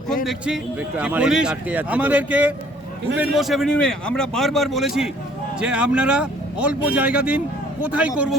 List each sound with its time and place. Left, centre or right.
0.3 s a man's voice: centre